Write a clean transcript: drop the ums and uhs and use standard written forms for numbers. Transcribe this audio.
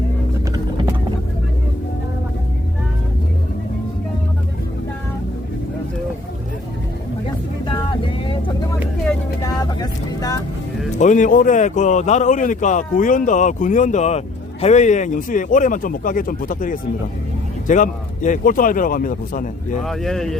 반갑습니다. 네, 정경화 국회의원입니다. 반갑습니다. 의원님 올해 그 나라 어려우니까 구의원들, 군의원들 해외여행, 연수여행 올해만 좀 못 가게 좀 부탁드리겠습니다. 제가 예, 꼴통할배라고 합니다. 부산에. 예. 아, 예, 예.